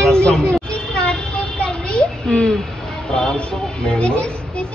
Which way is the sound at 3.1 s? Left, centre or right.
Centre.